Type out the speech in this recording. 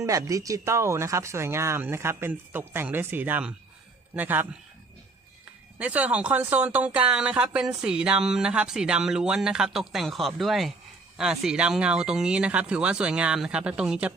แบบดิจิตอลนะครับ สวยงามนะครับ เป็นตกแต่งด้วยสีดำ นะครับ ในส่วนของคอนโซลตรงกลางนะครับ เป็นสีดำนะครับ สีดำล้วนนะครับ ตกแต่งขอบด้วย สีดำเงาตรงนี้นะครับ ถือว่าสวยงามนะครับ และตรงนี้จะ